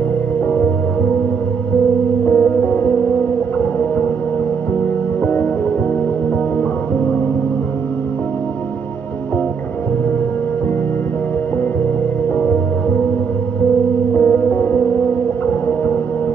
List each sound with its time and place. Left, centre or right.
2.2 s music: left
5.2 s music: left
14.1 s music: left
15.4 s whale vocalization: left